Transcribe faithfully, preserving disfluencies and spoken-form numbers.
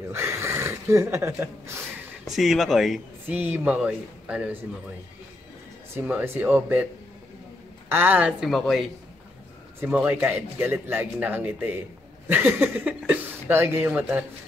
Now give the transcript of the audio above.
Si Makoy. Si Makoy. Paano si Makoy? Si Ma si Obet. Ah, si Makoy. Si Makoy kahit galit laging nakangiti eh. Nakagay yung mata.